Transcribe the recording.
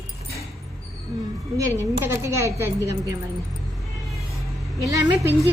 இங்கே இருங்க, இந்த கத்திரிக்காய் எடுத்து அரிஞ்சு காமிக்கிறேன் பாருங்க. எல்லாமே பிஞ்சு.